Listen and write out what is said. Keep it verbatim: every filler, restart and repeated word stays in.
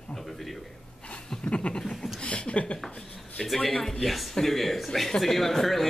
Of a video game. It's a game, yes, video games. It's a game I'm currently